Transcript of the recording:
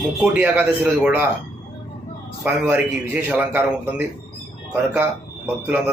ముక్కోటి ఏకాదశి రోజు కూడా స్వామివారికి విశేష అలంకారం ఉంటుంది. కనుక భక్తులందరూ.